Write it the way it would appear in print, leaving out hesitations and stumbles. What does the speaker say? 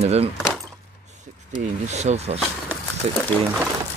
Of them. 16, just Sophos. 16.